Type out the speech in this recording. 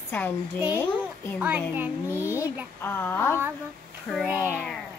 Standing in the need of prayer.